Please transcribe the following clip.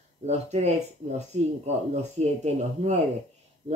Los 3, los 5, los 7, los 9.